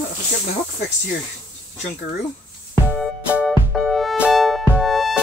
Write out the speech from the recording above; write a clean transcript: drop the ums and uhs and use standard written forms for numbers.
I'll get my hook fixed here, Chunkaroo.